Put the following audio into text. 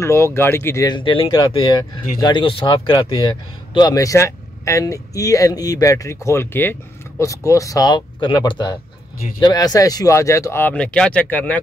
लोग गाड़ी की डिटेलिंग कराते हैं, गाड़ी को साफ़ कराते हैं, तो हमेशा NENE battery खोल के उसको साफ़ करना पड़ता है। जब ऐसा इश्यू आ जाए तो आपने क्या चेक करना है?